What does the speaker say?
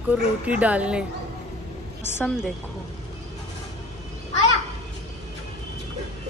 को रोटी डालने। मौसम देखो।